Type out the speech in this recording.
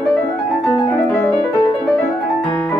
(no speech)